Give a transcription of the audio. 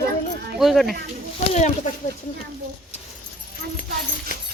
ওইখানে। ওই।